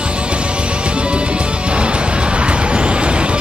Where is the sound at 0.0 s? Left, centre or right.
Right.